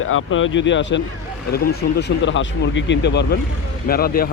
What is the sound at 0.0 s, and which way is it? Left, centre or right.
Speech, left.